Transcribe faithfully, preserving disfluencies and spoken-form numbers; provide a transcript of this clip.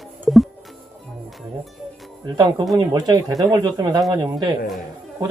음, 그래요? 일단 그분이 멀쩡히 되던 걸 줬으면 상관이 없는데 네.